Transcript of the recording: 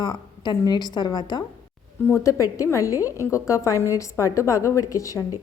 10 minutes తర్వాత మూత పెట్టి మళ్ళీ ఇంకొక 5 మినిట్స్ పాటు బాగా ఉడికించండి.